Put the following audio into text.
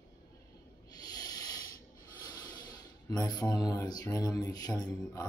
My phone was randomly shutting off.